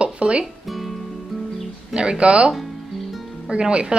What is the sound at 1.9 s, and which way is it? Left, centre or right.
Speech, right.